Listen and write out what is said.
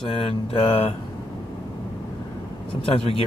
And sometimes we get